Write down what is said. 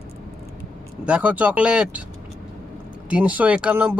দেখো চকলেট 391।